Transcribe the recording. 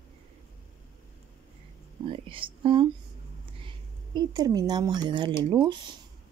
Ahí está. Y terminamos de darle luz.